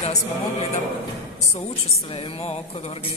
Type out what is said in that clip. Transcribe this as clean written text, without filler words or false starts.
Da smo mogli da součestvujemo kod.